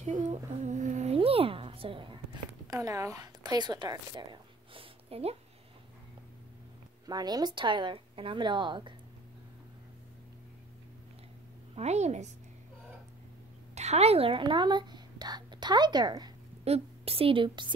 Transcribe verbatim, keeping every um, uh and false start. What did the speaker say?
Two, uh, yeah, so, oh no, the place went dark. There we go. And yeah. My name is Tyler, and I'm a dog. My name is Tyler, and I'm a t- tiger. Oopsie doopsie.